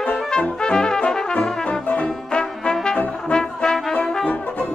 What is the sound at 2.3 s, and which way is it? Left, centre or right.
Brass instrument, centre.